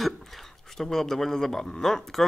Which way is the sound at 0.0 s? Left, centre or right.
Centre.